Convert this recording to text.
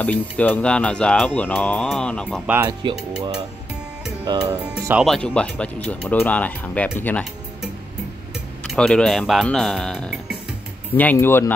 Bình thường ra là giá của nó là khoảng 3 triệu 6, 3 triệu 7, 3 triệu rưỡi một đôi loa này, hàng đẹp như thế này. Thôi đây đôi này em bán là nhanh luôn.